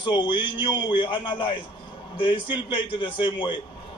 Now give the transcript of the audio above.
So we knew, we analyzed. They still played the same way.